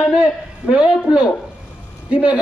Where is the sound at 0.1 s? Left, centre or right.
Centre.